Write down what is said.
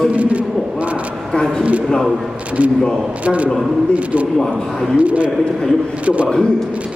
ซึ่งพี่ๆเขาบอกว่าการที่เรายืนรอนั่งรอนิ่งๆจนกว่าพายุเอ้ยไม่ใช่พายุจนกว่าคลื่น